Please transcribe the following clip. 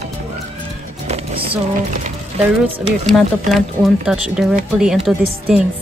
So the roots of your tomato plant won't touch directly into these things.